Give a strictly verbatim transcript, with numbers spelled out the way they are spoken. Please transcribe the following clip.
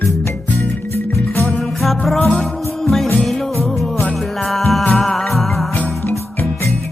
คนขับรถไม่มีลวดลาย